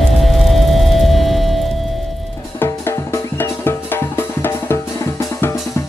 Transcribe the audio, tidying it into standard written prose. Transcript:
(no speech)